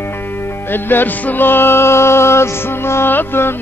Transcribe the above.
Eller sılasına.